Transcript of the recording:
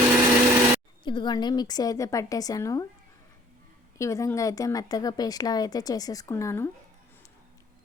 ఇదిగోండి, మిక్సీ అయితే పట్టేశాను. ఈ విధంగా అయితే మెత్తగా పేస్ట్లా అయితే చేసేసుకున్నాను.